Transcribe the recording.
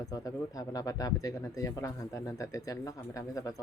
Sabbe buddhā balappattā, paccekānañca yaṃ balaṃ, arahantānañca tejena, rakkhaṃ bandhāmi sabbaso.